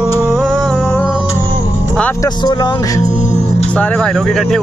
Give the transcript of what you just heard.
After so long सारे भाई लोग इकट्ठे।